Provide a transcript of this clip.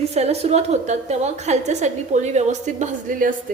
दिसायला सुरुवात होतात तेव्हा खालच्या साईडनी पोळी व्यवस्थित भाजलेली असते.